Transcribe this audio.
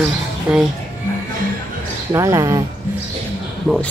Đây, đó là mộ.